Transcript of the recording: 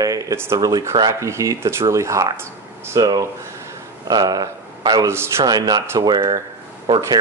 It's the really crappy heat that's really hot. So I was trying not to wear or carry.